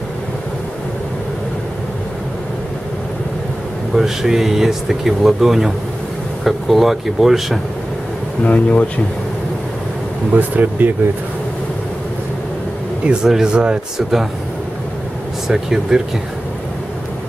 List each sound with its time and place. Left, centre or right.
3.9 s speech: centre
8.5 s speech: left
10.3 s speech: right
13.0 s speech: centre
15.4 s speech: centre